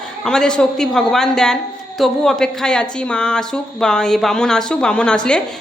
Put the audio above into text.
আমাদের শক্তি ভগবান দেন, তবু অপেক্ষায় আছি মা আসুক বা বামন আসুক, বামন আসলে।